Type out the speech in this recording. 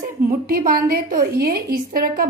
मुट्ठी बांधे तो ये इस तरह का।